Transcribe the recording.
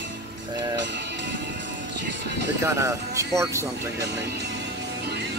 And it kind of sparked something in me.